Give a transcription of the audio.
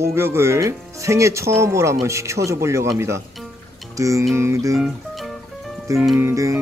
목욕을 생애 처음으로 한번 시켜줘 보려고 합니다. 등등 등등.